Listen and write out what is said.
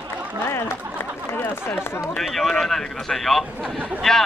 なんやろ。あっさりしてる。いやいや、笑わないでくださいよ。いや。